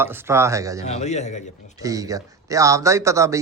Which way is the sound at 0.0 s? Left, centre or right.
Centre.